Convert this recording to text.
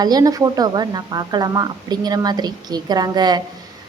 கல்யாண ஃபோட்டோவை நான் பார்க்கலாமா அப்படிங்கிற மாதிரி கேட்குறாங்க.